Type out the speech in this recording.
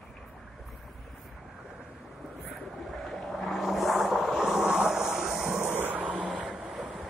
(no speech)